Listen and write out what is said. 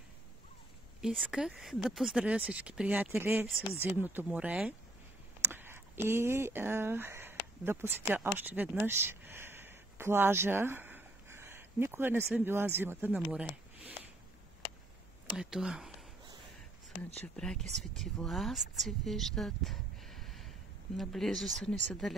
Исках да поздравя всички приятели с зимното море и да посетя още веднъж плажа. Никога не съм била зимата на море. Ето, Слънчев бряг и Свети Влас се виждат. Наблизо са, не са далеч.